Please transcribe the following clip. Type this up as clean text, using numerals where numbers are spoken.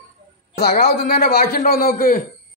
സഖാവ് തിന്നതിന്റെ ബാക്കിയുണ്ടോ നോക്ക്.